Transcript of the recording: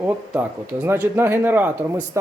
От так от. Значить, на генератор ми ставимо.